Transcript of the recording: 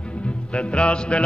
Detrás de la